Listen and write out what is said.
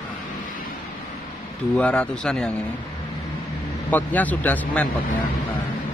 200-an yang ini. Potnya sudah semen potnya. Nah.